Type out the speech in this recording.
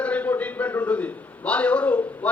ఇంకో ట్రీట్మెంట్ ఉంటుంది. వాళ్ళు ఎవరు?